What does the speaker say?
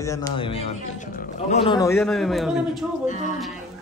Hoy día nadie me lleva el pincho. No, hoy día nadie me lleva el pincho.